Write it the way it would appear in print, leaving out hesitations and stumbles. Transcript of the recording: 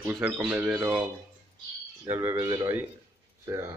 Puse el comedero y el bebedero ahí, o sea,